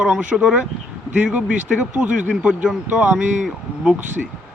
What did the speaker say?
পরামর্শ ধরে দীর্ঘ 20 থেকে 25 দিন পর্যন্ত আমি ভুগছি।